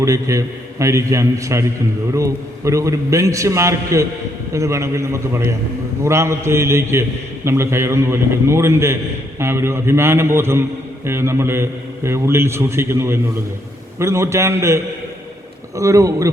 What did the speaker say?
കൂടെയൊക്കെ ആയിരിക്കാൻ സാധിക്കുന്നത്. ഒരു ഒരു ഒരു ബെഞ്ച് മാർക്ക് എന്ന് വേണമെങ്കിൽ നമുക്ക് പറയാം. 100-ാമത്തേതിലേക്ക് നമ്മൾ കയറുന്നു, അല്ലെങ്കിൽ 100-ന്റെ ആ ഒരു അഭിമാനബോധം നമ്മൾ ഉള്ളിൽ സൂക്ഷിക്കുന്നു എന്നുള്ളത്. ഒരു നൂറ്റാണ്ട് ഒരു ഒരു.